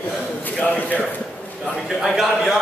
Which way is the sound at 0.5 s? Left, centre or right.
Left.